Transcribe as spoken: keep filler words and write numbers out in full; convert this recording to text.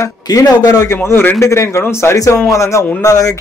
கீழே உட்கார வைக்கும் போது ரெண்டு கிரேன்களும் சரிசமமா தாங்க ஒன்னாதாங்க.